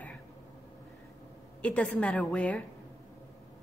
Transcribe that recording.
It doesn't matter where.